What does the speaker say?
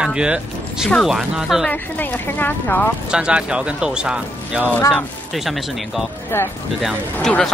感觉吃不完啊！上面是那个山楂条，山楂条跟豆沙，然后最下面是年糕。对，就这样子，就这。